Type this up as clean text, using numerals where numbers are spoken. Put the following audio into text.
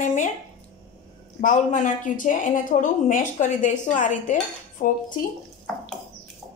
મેં બાઉલમાં નાખ્યું છે, એને થોડું મેશ કરી દઈશું આ રીતે ફોકથી.